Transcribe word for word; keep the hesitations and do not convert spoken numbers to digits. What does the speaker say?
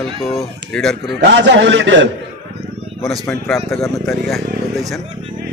को लिडरको रूपमा कहाँ छ volunteer? Bonus point प्राप्त गर्ने तरिका खोज्दैछन्।